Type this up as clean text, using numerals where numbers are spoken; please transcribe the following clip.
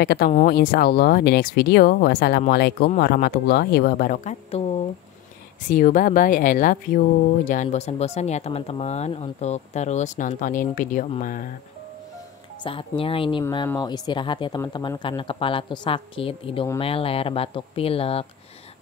Sampai ketemu insya Allah di next video. Wassalamualaikum warahmatullahi wabarakatuh. See you, bye bye, I love you. Jangan bosan-bosan ya teman-teman untuk terus nontonin video emak. Saatnya ini emak mau istirahat ya teman-teman, karena kepala tuh sakit, hidung meler, batuk pilek.